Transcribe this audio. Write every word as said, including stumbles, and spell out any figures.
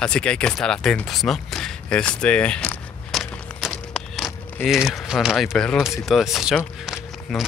Así que hay que estar atentos, ¿no? Este... Y bueno, hay perros y todo ese show. No.